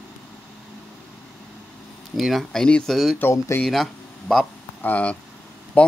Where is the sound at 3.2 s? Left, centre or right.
Left.